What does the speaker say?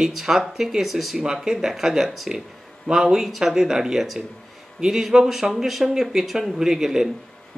এই ছাদ থেকে শ্রীশ্রীমাকে দেখা যাচ্ছে। মা ওই ছাদে দাঁড়িয়ে আছেন। গিরিশবাবু সঙ্গে সঙ্গে পেছন ঘুরে গেলেন।